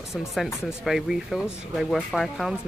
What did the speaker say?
Some Scents and Spray refills. They were £5.